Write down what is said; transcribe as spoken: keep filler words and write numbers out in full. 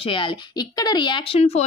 చేయాలి. ఇక్కడ reaction force.